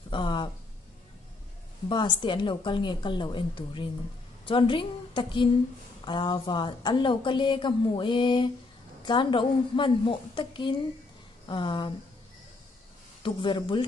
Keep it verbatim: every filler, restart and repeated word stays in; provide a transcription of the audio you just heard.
Ah bus te an lo kal nge kal lo en turin chuan ring takin a au va, an lo kal e ka hmu e, tlan rawh u hmanhmawh takin ah tukverh bul.